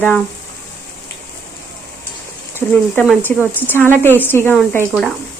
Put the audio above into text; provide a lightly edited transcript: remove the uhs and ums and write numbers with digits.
చూడండి ఎంత మంచిగా వచ్చి చాలా టేస్టీగా ఉంటాయి కూడా.